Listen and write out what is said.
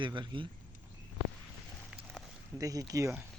আর কি, দেখি কি হয়।